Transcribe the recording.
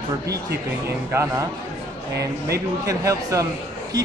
For beekeeping in Ghana, and maybe we can help some people.